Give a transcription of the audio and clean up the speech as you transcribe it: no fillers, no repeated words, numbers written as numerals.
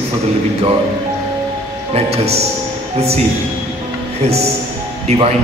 For the living God, let us receive His divine.